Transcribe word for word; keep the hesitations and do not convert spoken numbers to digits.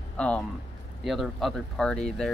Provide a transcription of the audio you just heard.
Um, the other other party, they're.